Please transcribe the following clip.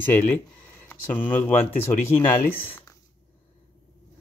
XL. Son unos guantes originales.